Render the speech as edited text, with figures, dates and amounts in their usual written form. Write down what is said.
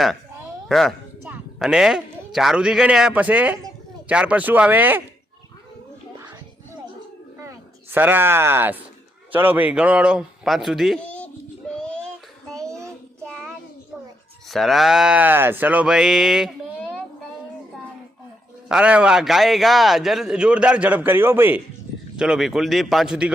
હા, અને 4 સુધી ગણ્યા, પછી 4 પર શું આવે? સરસ. ચલો ભાઈ, ગણો હાડો 5 સુધી. સરસ. ચલો ભાઈ. અરે વાહ, ગાય ગા જોરદાર ઝડપ કરી હો ભાઈ. ચલો ભાઈ કુલદીપ, 5 સુધી.